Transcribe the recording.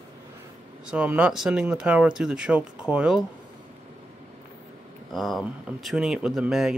So I'm not sending the power through the choke coil. I'm tuning it with the magnet.